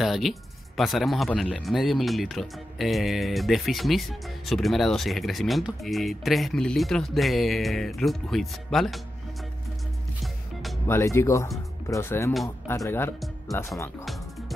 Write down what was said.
De aquí pasaremos a ponerle medio mililitro de Fish Mix, su primera dosis de crecimiento, y 3 mililitros de Root Wheats, ¿vale? Vale, chicos, procedemos a regar la samango.